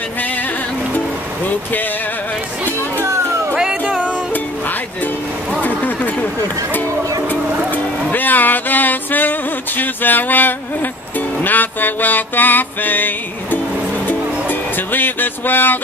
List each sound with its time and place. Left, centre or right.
3.1 s music: right
4.3 s music: left
5.6 s a sound: left
7.7 s music: left